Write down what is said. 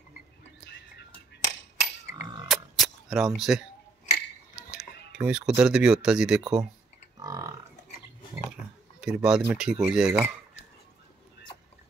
आराम से, क्यों इसको दर्द भी होता जी देखो, और फिर बाद में ठीक हो जाएगा।